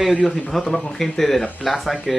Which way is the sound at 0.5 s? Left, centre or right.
Centre.